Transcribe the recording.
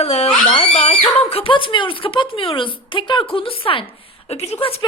Bay bay. Tamam, kapatmıyoruz, kapatmıyoruz. Tekrar konuş sen. Öpücük at.